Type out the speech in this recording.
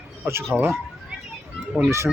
Açık hava. Onun için.